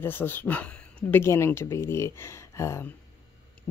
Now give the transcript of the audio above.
This is beginning to be the